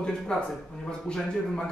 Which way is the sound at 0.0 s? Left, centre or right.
Centre.